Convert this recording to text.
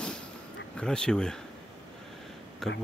Красивые. Как бы.